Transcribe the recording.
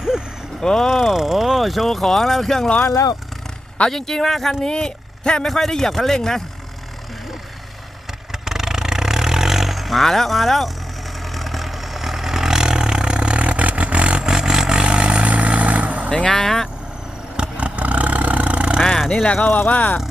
โอ้โหโชว์ของแล้วเครื่องร้อนแล้ว เอาจริงๆนะคันนี้แทบไม่ค่อยได้เหยียบคันเร่งนะ มาแล้วมาแล้ว เป็นไงฮะ นี่แหละเขาบอกว่า